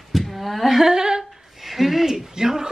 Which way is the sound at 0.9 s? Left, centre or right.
Centre.